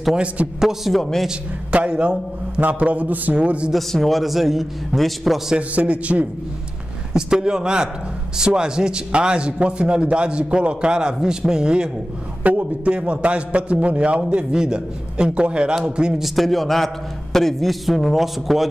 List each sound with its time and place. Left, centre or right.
0.1 s a man's voice: right
0.6 s a man's voice: centre
1.7 s a man's voice: right
3.7 s a man's voice: centre
5.6 s a man's voice: right
7.2 s a man's voice: centre
12.4 s a man's voice: right
16.1 s a man's voice: centre